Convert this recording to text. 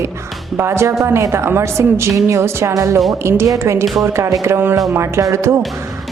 భాజపా నేత అమర్ సింగ్ జీ న్యూస్ ఛానల్లో ఇండియా 24 కార్యక్రమంలో మాట్లాడుతూ.